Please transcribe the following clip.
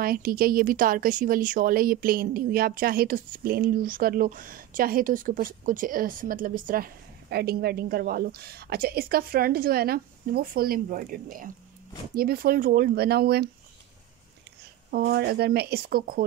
ठीक है, ये भी तारकशी वाली शॉल है, ये प्लेन दी हुई है, आप चाहे तो प्लेन यूज़ कर लो, चाहे तो इसके ऊपर कुछ मतलब इस तरह एडिंग वेडिंग करवा लो। अच्छा, इसका फ्रंट जो है ना वो फुल एम्ब्रॉयडर्ड में है, ये भी फुल रोल बना हुआ है। और अगर मैं इसको खोल